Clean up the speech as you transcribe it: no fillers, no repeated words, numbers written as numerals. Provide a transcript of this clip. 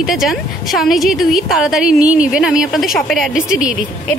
নিতে চান, সামনে যেহেতু ঈদ, তাড়াতাড়ি নিয়ে নেবেন। আমি আপনাদের শপের অ্যাড্রেসটি দিয়ে দিচ্ছি। এটা।